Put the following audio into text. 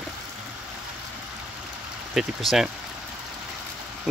50%.